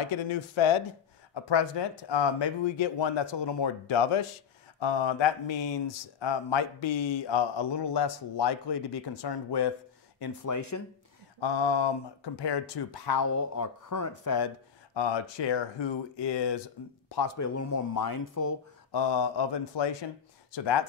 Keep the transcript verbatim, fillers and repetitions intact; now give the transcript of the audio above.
Get a new Fed a president. Uh, maybe we get one that's a little more dovish. Uh, that means uh, might be uh, a little less likely to be concerned with inflation um, compared to Powell, our current Fed uh, chair, who is possibly a little more mindful uh, of inflation. So that's